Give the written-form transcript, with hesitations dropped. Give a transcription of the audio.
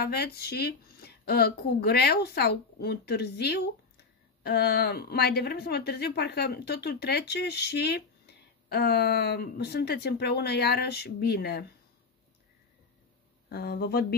Aveți și cu greu sau cu târziu, mai devreme sau mai târziu, parcă totul trece și sunteți împreună iarăși bine. Vă văd bine.